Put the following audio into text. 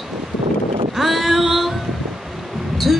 I want to.